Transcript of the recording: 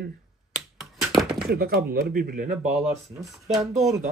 Şurada kabloları birbirlerine bağlarsınız. Ben doğrudan